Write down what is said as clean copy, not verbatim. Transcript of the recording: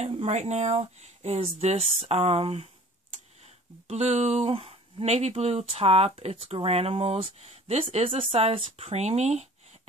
Right now is this blue, navy blue top. It's Garanimals. This is a size preemie.